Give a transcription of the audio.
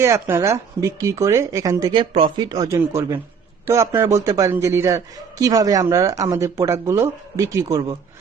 আপনারা বিক্রি করে এখান থেকে প্রফিট অর্জন করবেন। তো আপনারা বলতে পারেন যে লিডার, কিভাবে আমরা আমাদের প্রোডাক্টগুলো বিক্রি করব।